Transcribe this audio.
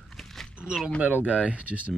Little metal guy, just to